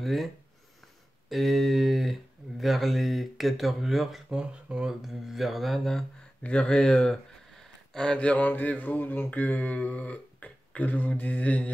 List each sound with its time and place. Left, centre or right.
0.0 s speech: centre
1.3 s speech: centre
4.4 s speech: centre
5.0 s speech: centre
6.4 s speech: centre